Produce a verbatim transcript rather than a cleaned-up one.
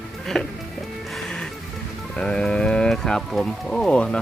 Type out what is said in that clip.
เออครับผมโอ้เนาะ